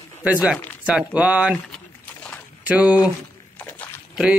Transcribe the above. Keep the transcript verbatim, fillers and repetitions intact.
Press back. Start. One, two, three.